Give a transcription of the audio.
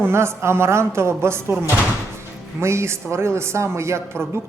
У нас амарантова бастурма. Ми її створили саме як продукт.